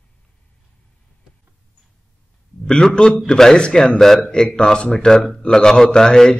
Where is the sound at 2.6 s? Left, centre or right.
Centre.